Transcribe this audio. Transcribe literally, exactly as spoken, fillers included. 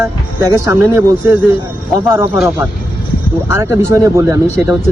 ট্যাগের সামনে নিয়ে বলছে যে offer, offer, offer. তো আরেকটা বিষয় নিয়ে বলি আমি, সেটা হচ্ছে।